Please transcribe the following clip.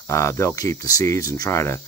They'll keep the seeds and try to